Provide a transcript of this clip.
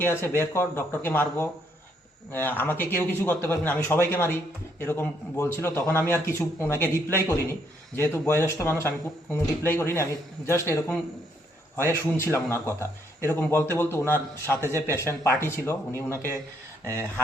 কে আছে বের কর, ডক্টরকে মারবো, আমাকে কেউ কিছু করতে পারবে না, আমি সবাইকে মারি, এরকম বলছিল। তখন আমি আর কিছু ওনাকে রিপ্লাই করিনি, যেহেতু বয়োজ্যেষ্ঠ মানুষ, আমি কোনো রিপ্লাই করিনি। আমি জাস্ট এরকম হয়ে শুনছিলাম ওনার কথা। এরকম বলতে বলতে ওনার সাথে যে পেশেন্ট পার্টি ছিল, উনি ওনাকে।